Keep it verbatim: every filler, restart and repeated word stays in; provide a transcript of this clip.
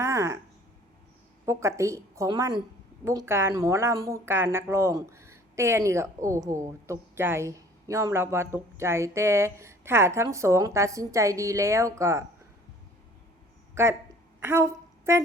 ปกติของมันวงการหมอลำวงการนักร้อง แต่อันนี้ก็โอ้โห ตกใจ ยอมรับว่าตกใจ แต่ถ้าทั้งสองตัดสินใจดีแล้วก็ ก็เฮาแฟน